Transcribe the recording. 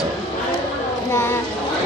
Na.